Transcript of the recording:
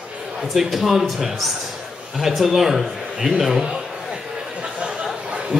It's a contest. I had to learn, you know.